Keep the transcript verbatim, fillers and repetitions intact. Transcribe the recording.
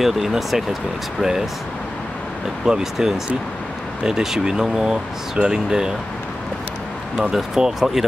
The inner sac has been expressed. I pull up his tail and see. There, there should be no more swelling there. Now the four o'clock, eight.